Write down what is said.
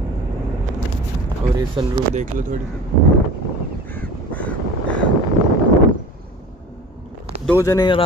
और ये सनरूफ देख लो थोड़ी सी, दो जने।